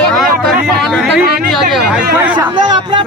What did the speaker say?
पानी तक नहीं दिया गया।